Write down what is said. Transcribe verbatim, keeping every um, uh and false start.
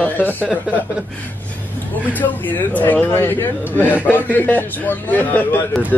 What are we talking? A ten K again? Yeah, bro. This one, no.